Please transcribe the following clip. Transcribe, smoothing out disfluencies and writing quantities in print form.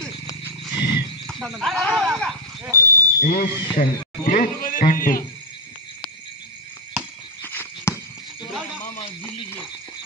3-20.